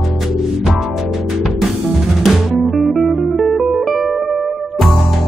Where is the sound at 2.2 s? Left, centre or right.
Centre.